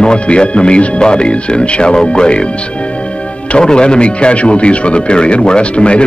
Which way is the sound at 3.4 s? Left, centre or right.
Left.